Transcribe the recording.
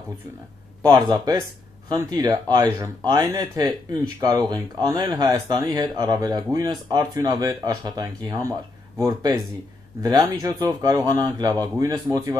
Պարզապես խնդիրը այժմ այն է, թե ինչ կարող ենք անել Հայաստանի հետ առավելագույնս արդյունավետ աշխատանքի համար, որպեսզի դրա միջոցով կարողանանք լավագույնս մոտիվացնել։